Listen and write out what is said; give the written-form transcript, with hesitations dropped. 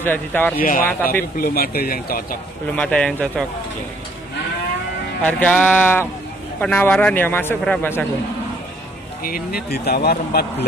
Sudah ditawar semua, tapi belum ada yang cocok. Belum ada yang cocok. Ya. Harga penawaran yang masuk berapa, Mas Agung? Ini ditawar 14.